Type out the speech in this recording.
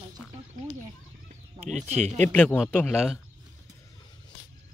Chỉ ít lời cũng tốt lỡ.